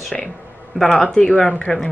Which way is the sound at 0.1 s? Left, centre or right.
Centre.